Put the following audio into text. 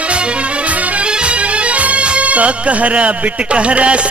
का कहरा बिट कहरा।